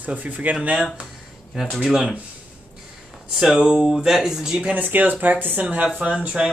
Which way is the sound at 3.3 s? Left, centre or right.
Centre.